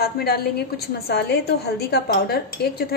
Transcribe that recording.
साथ में डाल लेंगे कुछ मसाले। तो हल्दी का पाउडर 1/4।